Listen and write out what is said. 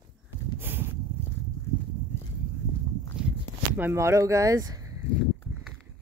My motto, guys.